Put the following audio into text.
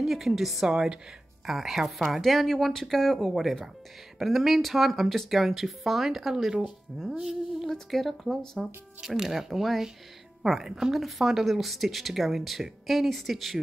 You can decide how far down you want to go or whatever. But in the meantime, I'm just going to find a little, let's get a close up, bring that out the way. All right, I'm going to find a little stitch to go into. Any stitch you